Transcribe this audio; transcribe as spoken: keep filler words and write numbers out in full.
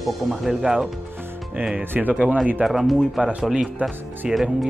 Poco más delgado. Eh, siento que es una guitarra muy para solistas. Si eres un